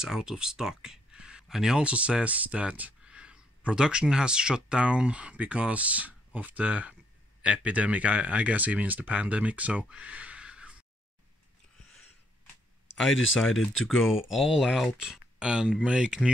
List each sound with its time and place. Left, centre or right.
0.0 s speech: centre
12.9 s speech: centre